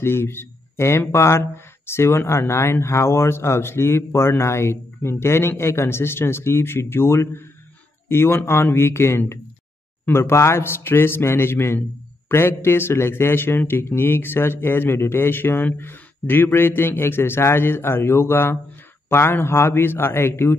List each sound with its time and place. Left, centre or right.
0.0 s a man's voice: left